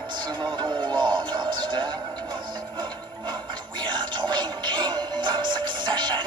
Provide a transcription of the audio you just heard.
It's not all art upstairs. But we are talking kings and succession.